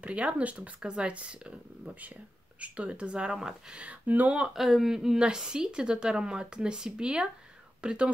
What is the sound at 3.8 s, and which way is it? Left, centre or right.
Speech, right.